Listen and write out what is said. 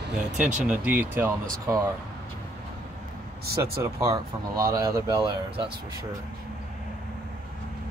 The attention to detail in this car sets it apart from a lot of other Bel Airs, that's for sure.